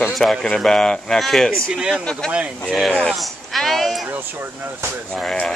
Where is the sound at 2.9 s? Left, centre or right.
Centre.